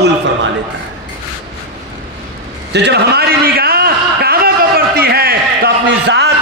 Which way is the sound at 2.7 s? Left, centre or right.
Right.